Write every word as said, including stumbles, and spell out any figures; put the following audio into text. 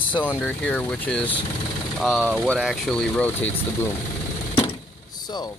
Cylinder here, which is uh, what actually rotates the boom. So.